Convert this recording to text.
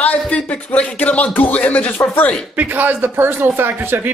Feet pics when I can get them on Google Images for free? Because the personal factor, Chef Pee.